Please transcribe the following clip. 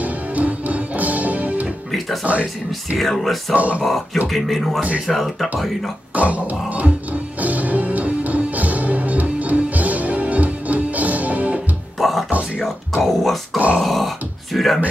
Mistä saisin sielulle salvaa, jokin minua sisältä aina kalvaa. Pahat asiat kauas kaa, sydämen.